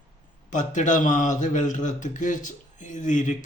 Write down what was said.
10 இடமாவது வெல்றதுக்கு இது இருக்குது.